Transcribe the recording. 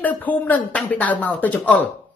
នៅភូមិនឹងតាំងពីដើមមកទៅចង្អុល។